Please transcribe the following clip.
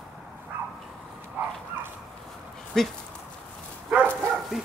Piet.